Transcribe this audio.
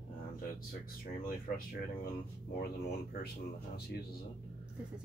And it's extremely frustrating when more than one person in the house uses it. This is